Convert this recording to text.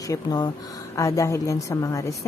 No? Dahil yan sa mga